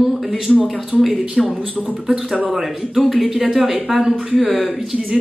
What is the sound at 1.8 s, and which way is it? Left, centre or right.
Speech, centre.